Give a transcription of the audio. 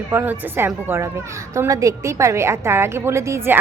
এরপর হচ্ছে শ্যাম্পু করাবে, তোমরা দেখতেই পারবে। আর তার আগে বলে দিই যে